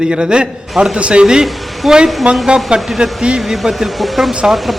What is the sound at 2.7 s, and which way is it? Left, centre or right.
Speech, right.